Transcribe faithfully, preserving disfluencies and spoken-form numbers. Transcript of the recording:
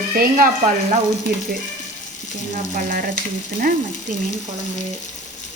தேங்காய் பால்லாம் ஊற்றிருக்கு. தேங்காய் பால் அரைச்சி ஊற்றின மத்தி மீன் குழம்பு.